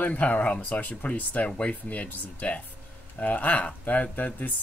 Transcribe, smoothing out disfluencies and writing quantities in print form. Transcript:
In power armor, so I should probably stay away from the edges of death. This.